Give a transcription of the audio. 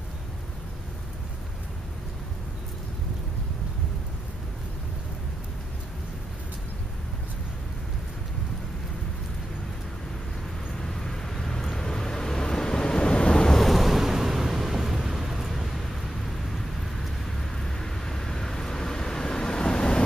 (no speech)